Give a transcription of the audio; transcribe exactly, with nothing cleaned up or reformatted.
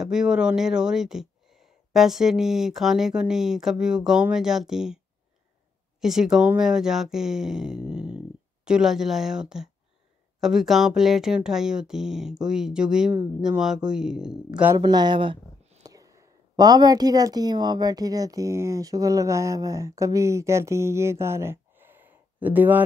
अभी वो रोने रो रही थी, पैसे नहीं, खाने को नहीं। कभी वो गांव में जाती हैं, किसी गांव में वो जाके चूल्हा जलाया होता है, कभी कहाँ प्लेटें उठाई होती हैं, कोई झुग्गी नुमा कोई घर बनाया हुआ, वहाँ बैठी रहती हैं, वहाँ बैठी रहती हैं, शुगल लगाया हुआ है। कभी कहती हैं ये घर है, दीवार।